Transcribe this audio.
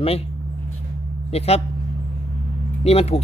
ไหม นี่ครับ นี่มันถูก